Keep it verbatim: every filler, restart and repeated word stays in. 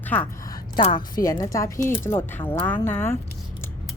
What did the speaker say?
ค่ะ จากเฟียนนะจ๊ะพี่จรดฐานล่างนะ